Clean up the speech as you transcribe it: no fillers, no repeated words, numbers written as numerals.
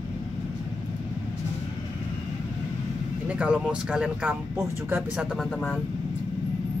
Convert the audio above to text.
Ini kalau mau sekalian kampuh juga bisa teman-teman.